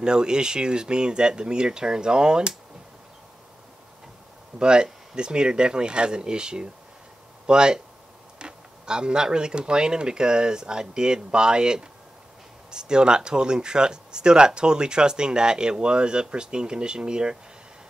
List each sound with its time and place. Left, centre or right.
0.0 s speech: right
4.6 s speech: right